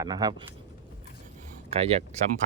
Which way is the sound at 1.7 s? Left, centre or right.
Right.